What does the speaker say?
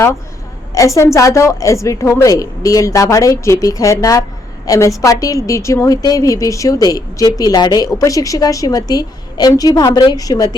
SM Jadhav, SB Thombare, DL Dabhade, JP Khairnar, MS Patil, DG Mohite, VB Shivde, JP Lade, उपशिक्षिका Shrimati MG Bhamre, Shrimati.